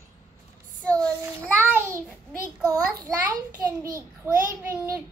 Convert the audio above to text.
So life, because life can be great when you